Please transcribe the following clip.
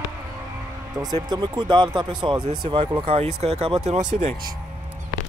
Então sempre tome cuidado, tá, pessoal? Às vezes você vai colocar a isca e acaba tendo um acidente.